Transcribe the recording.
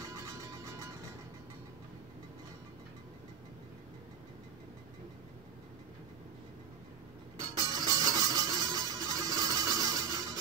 (no speech)